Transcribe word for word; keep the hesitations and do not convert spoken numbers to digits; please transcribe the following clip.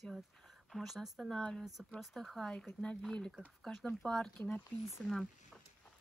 Делать. Можно останавливаться, просто хайкать на великах. В каждом парке написано.